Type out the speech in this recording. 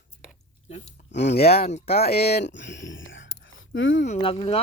Yan, kain.